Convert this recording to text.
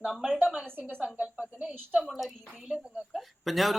നമ്മളുടെ മനസ്സിന്റെ സങ്കല്പത്തിന് ഇഷ്ടമുള്ള രീതിയിൽ നിങ്ങൾക്ക്. ഇപ്പൊ ഞാൻ ഒരു